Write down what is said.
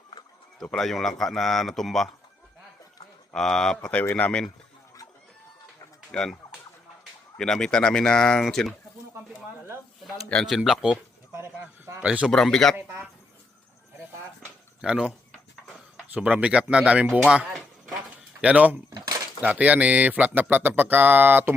Ito pala yung langka na natumba. Patayuin namin. Yan. Ginamitan namin ng chin. Yan, chin block ko. Kasi sobrang bigat. Ano? Sobrang bigat na, daming bunga. Yan oh. Dati yan eh, flat na flat na pagkatumba.